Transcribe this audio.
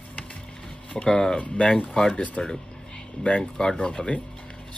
ఒక bank card ఇస్తాడు, bank card ఉంటుంది.